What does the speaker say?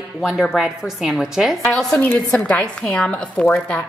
Wonder Bread for sandwiches. I also needed some diced ham for that